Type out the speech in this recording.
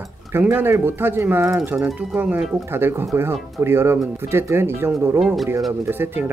벽면을 못하지만 저는 뚜껑을 꼭 닫을 거고요. 우리 여러분 어쨌든 이 정도로 우리 여러분들 세팅을.